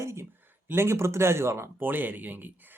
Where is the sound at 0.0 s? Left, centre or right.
Right.